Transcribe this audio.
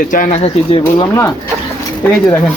China খাকি যে বললাম না, এই যে দেখেন।